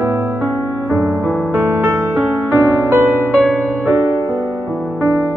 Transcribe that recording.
(no speech)